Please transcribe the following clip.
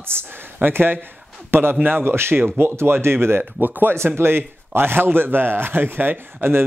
Okay, but I've now got a shield. What do I do with it? Well, quite simply, I held it there, okay? And then